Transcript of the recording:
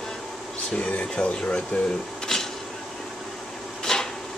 See, it tells you right there.